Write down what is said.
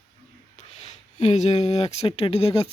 এই যে এক সেট টেডি দেখাচ্ছি।